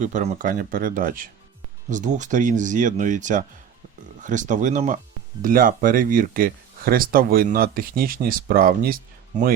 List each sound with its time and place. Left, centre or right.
0.0 s speech: right